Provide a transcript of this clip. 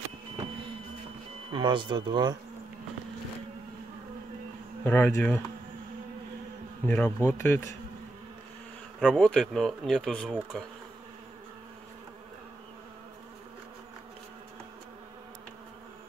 Mazda 2. Радио не работает. Работает, но нету звука.